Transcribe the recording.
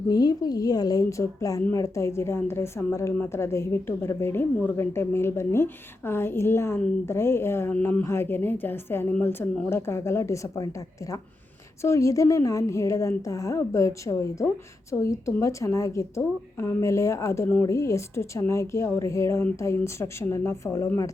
ನೀವು ಈ align zoo plan ಮಾಡ್ತಾ ಇದ್ದೀರಾ ಅಂದರೆ ಸಮ್ಮರಲ್ಲಿ ಮಾತ್ರ ದಯವಿಟ್ಟು ಬರಬೇಡಿ, 3 ಗಂಟೆ ಮೇಲೆ ಬನ್ನಿ. ಇಲ್ಲ ಅಂದರೆ ನಮ್ಮ ಹಾಗೇ ಜಾಸ್ತಿ ಅನಿಮಲ್ಸನ್ನು ನೋಡೋಕ್ಕಾಗಲ್ಲ, ಡಿಸಪಾಯಿಂಟ್ ಆಗ್ತೀರಾ. ಸೊ ಇದನ್ನೇ ನಾನು ಹೇಳಿದಂತಹ ಬರ್ಡ್ ಶೋ ಇದು. ಸೊ ಇದು ತುಂಬ ಚೆನ್ನಾಗಿತ್ತು. ಆಮೇಲೆ ಅದು ನೋಡಿ ಎಷ್ಟು ಚೆನ್ನಾಗಿ ಅವ್ರು ಹೇಳೋವಂಥ ಇನ್ಸ್ಟ್ರಕ್ಷನನ್ನು ಫಾಲೋ ಮಾಡ್ತಾ.